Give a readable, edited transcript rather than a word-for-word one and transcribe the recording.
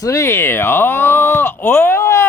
3. 오!